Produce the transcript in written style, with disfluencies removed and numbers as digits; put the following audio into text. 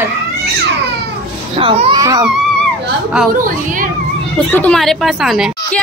आओ आओ आओ, उसको तुम्हारे पास आना है। क्या?